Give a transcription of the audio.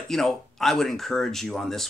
You know, I would encourage you on this